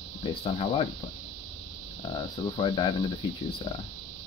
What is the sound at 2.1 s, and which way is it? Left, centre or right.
Speech, centre.